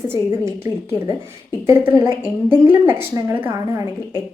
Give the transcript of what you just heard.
ചെയ്ത് വീട്ടിലിരിക്കരുത്. ഇത്തരത്തിലുള്ള എന്തെങ്കിലും ലക്ഷണങ്ങൾ കാണുകയാണെങ്കിൽ.